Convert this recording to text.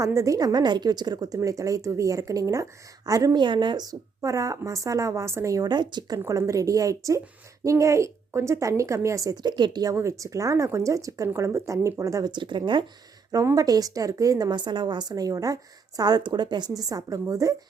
வந்ததையும் நம்ம நறுக்கி வச்சுக்கிற கொத்தமல்லி தலையை தூவி இறக்குனிங்கன்னா அருமையான சூப்பராக மசாலா வாசனையோட சிக்கன் குழம்பு ரெடி ஆயிடுச்சு. நீங்கள் கொஞ்சம் தண்ணி கம்மியாக சேர்த்துட்டு கெட்டியாகவும் வச்சுக்கலாம். நான் கொஞ்சம் சிக்கன் குழம்பு தண்ணி போல் தான் வச்சுருக்கிறேங்க. ரொம்ப டேஸ்ட்டாக இருக்குது. இந்த மசாலா வாசனையோட சாதத்து கூட பிசைஞ்சு சாப்பிடும்போது.